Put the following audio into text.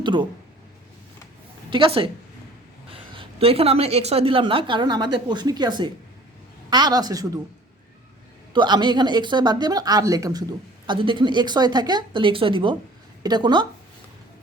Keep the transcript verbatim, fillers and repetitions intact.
সূত্র, ঠিক আছে? তো এখানে আমরা এক্স ওয়াই দিলাম না, কারণ আমাদের প্রশ্নে কি আছে? আর আছে শুধু। তো আমি এখানে এক্স ওয়াই বাদ দিয়ে আবার আর লিখলাম শুধু। আর যদি এখানে এক্স ওয়াই থাকে, তাহলে এক্স ওয়াই দিব। এটা কোনো।